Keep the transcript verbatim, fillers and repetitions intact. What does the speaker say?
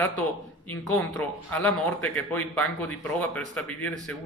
Andato incontro alla morte, che è poi il banco di prova per stabilire se uno